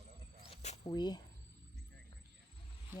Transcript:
ปุ๋ย